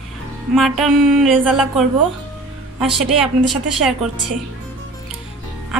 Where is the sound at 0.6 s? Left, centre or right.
Centre.